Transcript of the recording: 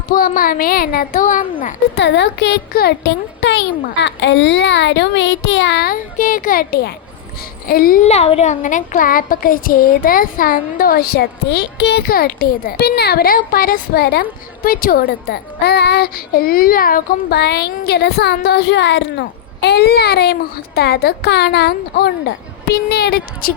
അപ്പുമാമ അതിനകത്ത് വന്ന്. അടുത്തത് cake cutting time. എല്ലാവരും വെയിറ്റ് ചെയ്യാൻ കേക്ക് കട്ട് ചെയ്യാൻ. എല്ലാവരും അങ്ങനെ ക്ലാപ്പൊക്കെ ചെയ്ത് സന്തോഷത്തിൽ കേക്ക് കട്ട് ചെയ്ത് പിന്നെ അവർ പരസ്പരം വെച്ചു കൊടുത്ത് എല്ലാവർക്കും ഭയങ്കര സന്തോഷമായിരുന്നു. എല്ലാവരെയും മുഖത്ത് അത് കാണാൻ ഉണ്ട്. പിന്നീട്.